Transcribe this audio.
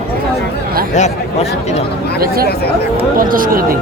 হ্যাঁ? এক 65 দাম। বেচা 50 করে দিই।